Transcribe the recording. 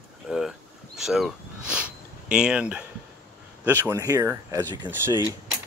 And this one here, as you can see,